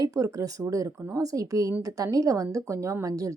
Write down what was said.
பொறுக்கிற சூடு இருக்கணும். ஸோ இப்போ இந்த தண்ணியில் வந்து கொஞ்சம் மஞ்சள்.